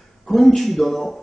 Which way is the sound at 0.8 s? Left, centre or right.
Left.